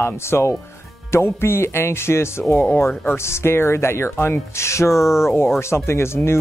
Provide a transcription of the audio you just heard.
So don't be anxious or scared that you're unsure or something is new.